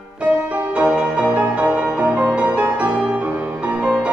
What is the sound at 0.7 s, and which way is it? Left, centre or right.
Music, right.